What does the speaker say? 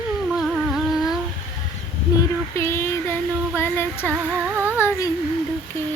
నిరుపేదను వలచావిందుకే.